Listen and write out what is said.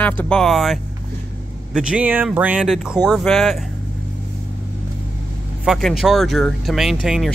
Have to buy the GM branded Corvette fucking charger to maintain your